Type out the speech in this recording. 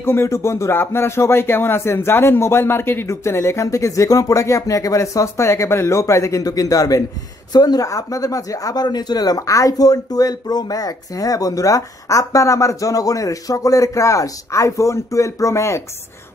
YouTube বন্ধুরা, আপনারা সবাই কেমন আছেন? জানেন mobile market YouTube channel, এখান থেকে যে কোনো প্রোডাক্টই আপনি একেবারে সস্তায়, একেবারে লো প্রাইসে কিন্তু কিনতে পারবেন। সো বন্ধুরা, আপনাদের মাঝে আবারও নিয়ে চলে এলাম iPhone 12 pro max. হ্যাঁ বন্ধুরা, আপনার আমার জনগণের সকলের crush iPhone 12 pro max.